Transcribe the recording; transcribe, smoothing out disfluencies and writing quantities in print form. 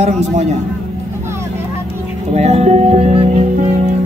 Bareng semuanya. Coba ya.